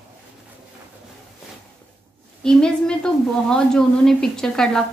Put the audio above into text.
Image में तो बहुत जो उन्होंने पिक्चर कैटलॉग।